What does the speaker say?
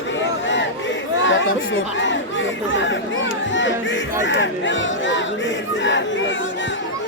প্রথম শুট।